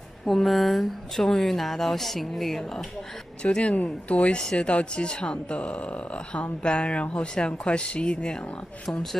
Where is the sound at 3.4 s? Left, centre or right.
Left.